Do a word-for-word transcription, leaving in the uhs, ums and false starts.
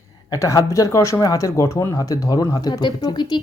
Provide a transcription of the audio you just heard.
একটা হাত বিচার করার সময় হাতের গঠন, হাতের ধরন, হাতের প্রকৃতি। হাতের প্রকৃতি।